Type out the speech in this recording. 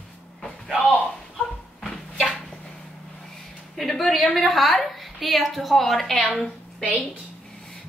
Bra. Hopp. Ja. Hur du börjar med det här, det är att du har en bänk.